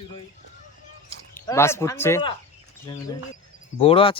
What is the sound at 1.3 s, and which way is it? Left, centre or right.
Speech, centre.